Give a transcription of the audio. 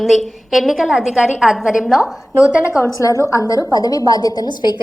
ఎన్నికల అధికారి ఆధ్వర్యంలో నూతన కౌన్సిలర్లు అందరూ పదవి బాధ్యతలు స్వీకరించారు.